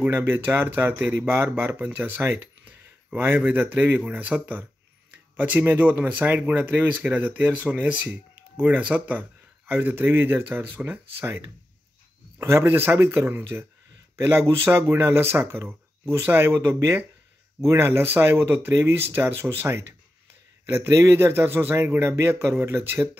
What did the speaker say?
ગુણ્યા 2 4, 4 તેરી 12, 12 પંચા 60, વાંહે વધ્યા 23 ગુણ્યા 17. પછી મેં જુઓ તમે 60 ગુણ્યા 23 કર્યા છે, 1380 ગુણ્યા 17, આવી રીતે 23,460. હવે આપણે જે સાબિત કરવાનું છે, પહેલાં ગુસા ગુણ્યા લસા કરો. ગુસા આવ્યો તો 2 ગુણ્યા લસા આવ્યો તો 23,460, એટલે 23,460 ગુણ્યા 2 કરો એટલે 46.